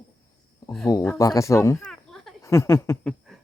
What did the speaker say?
โอ้โหปลากระสง